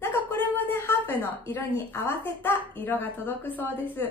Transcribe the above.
なんかこれもね、ハーペの色に合わせた色が届くそうです。